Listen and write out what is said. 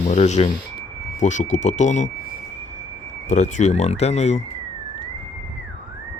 Режим пошуку по тону. Працюємо антеною.